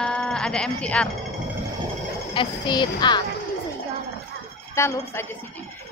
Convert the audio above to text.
Ada MTR exit A. Kita lurus aja sini.